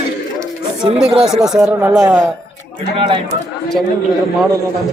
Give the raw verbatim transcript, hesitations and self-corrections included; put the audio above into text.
சிந்து கிராஸில் சேர்ற நல்லா ஜம்முன்னு இருக்கிற மாடு ஒன்று.